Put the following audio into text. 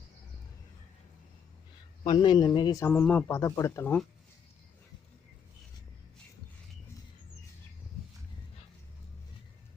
மண்ணை இந்தமாரி சமமாக பதப்படுத்தணும்.